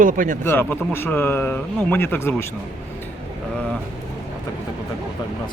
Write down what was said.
Было понятно. Да, потому що, ну, мені так зручно. Отак, отак, отак, отак, брат.